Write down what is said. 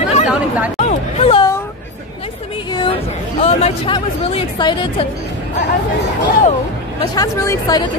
Sound exactly. Oh, hello. Nice to meet you. My chat was really excited to. Hello. My chat's really excited to.